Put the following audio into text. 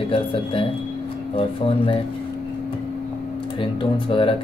कर सकते हैं और फ़ोन में रिंगटोन्स वगैरह।